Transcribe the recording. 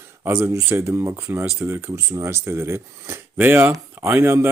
Az önce söylediğim vakıf üniversiteleri, Kıbrıs üniversiteleri veya aynı anda.